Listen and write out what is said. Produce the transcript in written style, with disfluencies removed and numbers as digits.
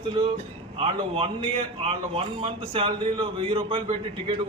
వాళ్ళ 1 ఇయర్, వాళ్ళ 1 మంత్ శాలరీలో 1000 రూపాయలు పెట్టి టికెట్.